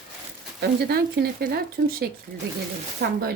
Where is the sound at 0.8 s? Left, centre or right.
Right.